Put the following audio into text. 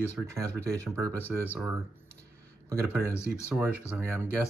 Used for transportation purposes, or I'm gonna put it in deep storage because I'm having guests.